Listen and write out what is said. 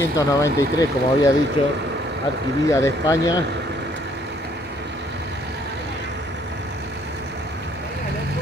193, como había dicho, adquirida de España.